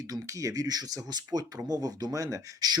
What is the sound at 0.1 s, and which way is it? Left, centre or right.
Speech, right.